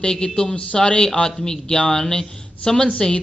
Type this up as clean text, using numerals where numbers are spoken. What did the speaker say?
कि तुम सारे आत्मिक ज्ञान समझ सहित।